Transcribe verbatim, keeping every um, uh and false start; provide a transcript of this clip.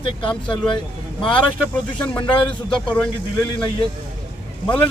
ते काम चालू आहे. महाराष्ट्र प्रदूषण मंडळाने सुद्धा परवानगी दिलेली नाही आहे. मला.